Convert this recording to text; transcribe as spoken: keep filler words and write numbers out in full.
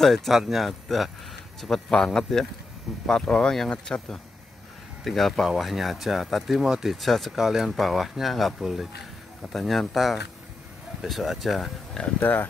Catnya udah cepet banget ya. Empat orang yang ngecat tuh. Tinggal bawahnya aja. Tadi mau dicat sekalian bawahnya nggak boleh. Katanya ntar besok aja. Ya udah.